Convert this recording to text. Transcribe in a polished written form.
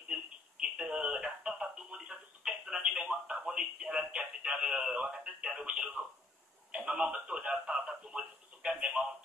Kita dasar satu murid satu sukan sebenarnya memang tak boleh dijalankan secara, orang kata, secara menyeluruh. Memang betul dasar satu murid satu sukan memang.